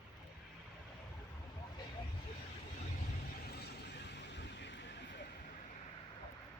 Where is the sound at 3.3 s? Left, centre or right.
Left.